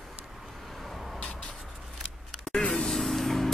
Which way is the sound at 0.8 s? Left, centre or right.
Centre.